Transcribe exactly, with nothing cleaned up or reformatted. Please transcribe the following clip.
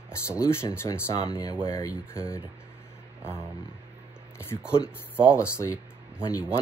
A solution to insomnia where you could, um, if you couldn't fall asleep when you wanted.